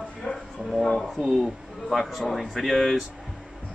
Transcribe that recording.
for more cool microsoldering videos.